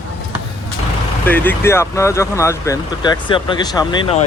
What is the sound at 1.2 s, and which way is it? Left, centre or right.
Speech, centre.